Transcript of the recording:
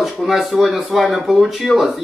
У нас сегодня с вами получилась.